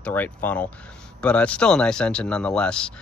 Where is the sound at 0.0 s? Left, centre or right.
Centre.